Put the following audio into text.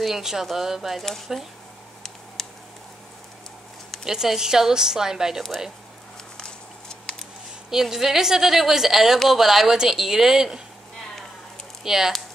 Green Jello, by the way. It's a Jello slime, by the way. Yeah, the video said that it was edible, but I wouldn't eat it. Yeah.